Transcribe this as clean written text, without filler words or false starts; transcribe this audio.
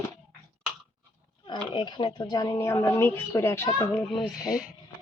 আর এখানে তো জানিনি আমরা মিক্স করে একসাথে হলুদ মরিচ খাই।